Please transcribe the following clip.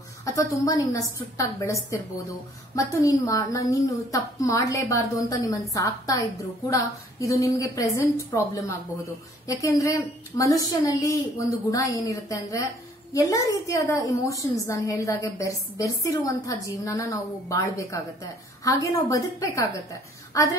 ಅಥವಾ ತುಂಬಾ ನಿಮ್ನ ಸ್ಟ್ರಿಕ್ಟ್ ಆಗಿ ಬೆಳೆಸ್ತಿರ್ಬೋದು ಮತ್ತು ನೀನು ತಪ್ಪು ಮಾಡ್ಲೇಬಾರ್ದು ಅಂತ ನಿಮ್ಮನ್ನ ಸಾಕ್ತಾ ಇದ್ರು ಕೂಡ ಇದು ನಿಮ್ಗೆ ಪ್ರೆಸೆಂಟ್ ಪ್ರಾಬ್ಲಮ್ ಆಗಬಹುದು. ಯಾಕೆಂದ್ರೆ ಮನುಷ್ಯನಲ್ಲಿ ಒಂದು ಗುಣ ಏನಿರುತ್ತೆ ಅಂದ್ರೆ ಎಲ್ಲಾ ರೀತಿಯಾದ ಇಮೋಷನ್ಸ್ ನಾನು ಹೇಳ್ದಾಗೆ ಬೆರೆಸಿರುವಂತಹ ಜೀವನನ ನಾವು ಬಾಳ್ಬೇಕಾಗತ್ತೆ, ಹಾಗೆ ನಾವು ಬದುಕ್ಬೇಕಾಗತ್ತೆ. ಆದ್ರೆ